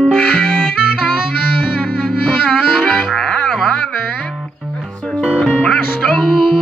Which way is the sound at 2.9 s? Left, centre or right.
Centre.